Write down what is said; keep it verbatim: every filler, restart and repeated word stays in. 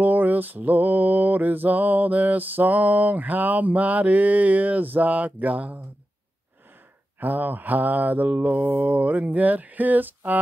Glorious Lord is all their song. How mighty is our God! How high the Lord, and yet his